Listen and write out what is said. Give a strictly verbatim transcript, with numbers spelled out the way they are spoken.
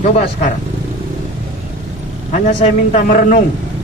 Coba sekarang. Hanya saya minta merenung.